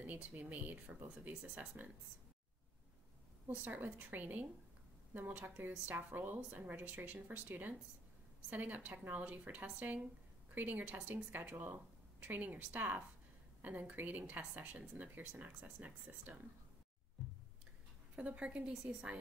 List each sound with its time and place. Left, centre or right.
0.0 s speech: right
3.4 s speech: right
18.1 s a woman's voice: right